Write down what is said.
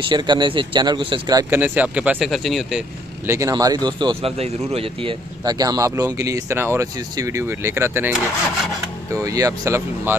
Share करने से, channel को सब्सक्राइब करने से आपके पैसे खर्च नहीं होते, लेकिन हमारी दोस्तों हौसला अफजाई ज़रूर हो जाती है, ताकि हम आप लोगों के लिए इस तरह और अच्छी अच्छी वीडियो लेकर आते रहेंगे। तो ये आप सलफ मार।